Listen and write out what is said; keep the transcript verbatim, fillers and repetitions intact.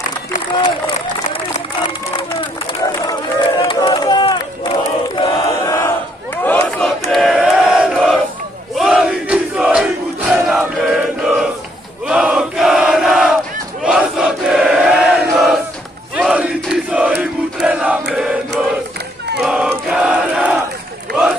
Ως το τέλος, όλη τη ζωή μου τρελαμένος. Παοκάρα, ως το τέλος, όλη τη ζωή μου τρελαμένος. Παοκάρα, ως